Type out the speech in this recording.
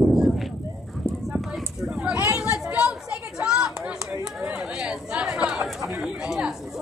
Hey, let's go! Say good job!